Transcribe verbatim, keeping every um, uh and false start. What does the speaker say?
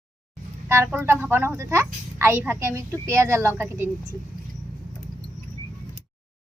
কারকলটা ভাপানো হতে থাক, আর এই ফাঁকে আমি একটু পেঁয়াজ আর লঙ্কা কেটে নিচ্ছি।